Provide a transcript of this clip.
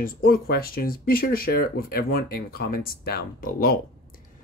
Or questions, be sure to share it with everyone in the comments down below.